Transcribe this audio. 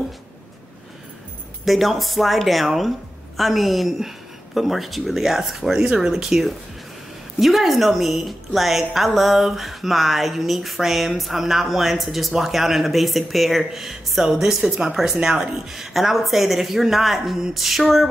They don't slide down. I mean, what more could you really ask for? These are really cute. You guys know me, like I love my unique frames. I'm not one to just walk out in a basic pair. So this fits my personality. And I would say that if you're not sure